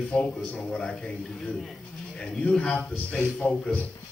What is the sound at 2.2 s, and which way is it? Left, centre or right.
A man's voice, centre.